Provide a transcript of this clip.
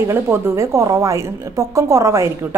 പൊതുവെ കുറവായി, പൊക്കം കുറവായിരിക്കും കേട്ടോ.